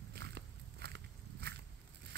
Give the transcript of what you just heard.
(no speech)